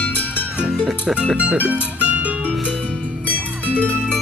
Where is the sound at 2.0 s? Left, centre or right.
Right.